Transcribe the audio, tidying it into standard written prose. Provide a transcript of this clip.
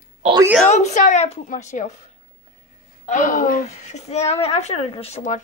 Oh, yeah. I'm sorry I pooped myself. Oh. Yeah, I mean, I should have just watched.